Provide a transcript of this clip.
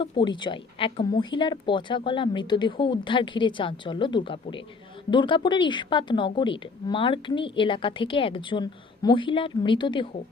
পরিচয় এক মহিলার পচা গলা মৃতদেহ উদ্ধার ঘিরে চাঞ্চল্য দুর্গাপুরে। দুর্গাপুরের ইস্পাত নগরীর মার্কনি এলাকা থেকে একজন মহিলার মৃতদেহ।